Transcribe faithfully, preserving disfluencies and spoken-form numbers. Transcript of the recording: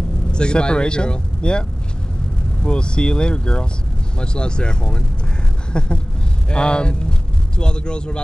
Say goodbye to your Separation. girl. Yeah. We'll see you later, girls. Much love, Sarah Pullman. And Um, to all the girls we're about.